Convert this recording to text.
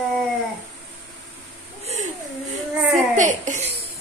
C'était.